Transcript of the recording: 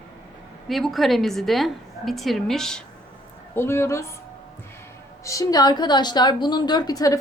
Ve bu karemizi de bitirmiş oluyoruz. Şimdi arkadaşlar bunun dört bir tarafı